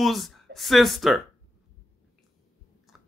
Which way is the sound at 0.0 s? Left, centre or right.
Centre.